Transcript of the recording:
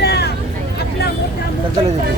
आपला मोठा.